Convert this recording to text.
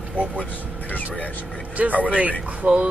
What would his reaction be? Just like close.